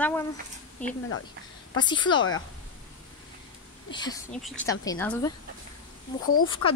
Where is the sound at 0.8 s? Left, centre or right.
Centre.